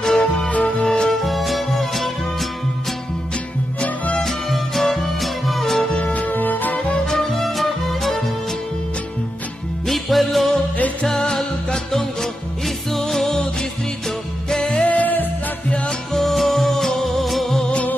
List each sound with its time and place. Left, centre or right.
0.0 s music: centre
0.5 s music: left
0.8 s music: centre
1.2 s music: centre
3.8 s music: left
4.2 s music: centre
5.9 s music: left
7.1 s music: centre
9.8 s music: centre
11.2 s music: centre
14.5 s music: left
14.9 s music: left
16.1 s music: centre